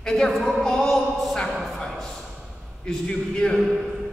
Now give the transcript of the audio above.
And therefore all sacrifice is due him.